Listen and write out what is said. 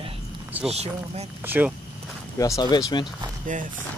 Let's go. Sure, man. Sure. We are savage, man. Yes.